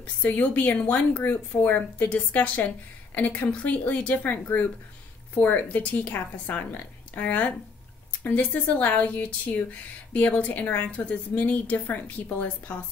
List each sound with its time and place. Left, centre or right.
0.0 s speech: left